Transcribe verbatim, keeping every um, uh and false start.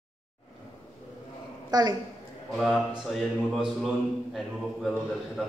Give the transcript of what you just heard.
Dale. Hola, soy el nuevo Azulón, el nuevo jugador del Getafe.